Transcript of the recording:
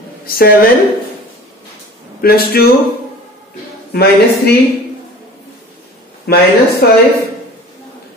7 plus 2 minus 3 minus 5.